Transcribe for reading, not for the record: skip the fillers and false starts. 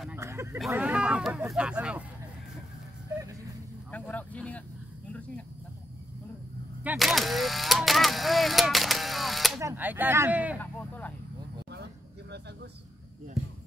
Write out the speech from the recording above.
Kan kurang sini enggak? Mundur sini enggak? Mundur. Kan. Ayo, Chan. Foto lah. Tim Agus. Iya.